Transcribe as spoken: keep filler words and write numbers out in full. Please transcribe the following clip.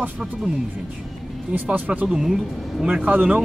Espaço para todo mundo, gente. Tem espaço para todo mundo. O mercado não